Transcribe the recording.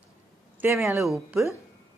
தேவையான உப்பு.